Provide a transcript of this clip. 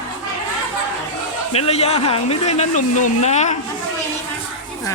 เป็นระยะห่างไม่ด้วยนะหนุ่มๆนะ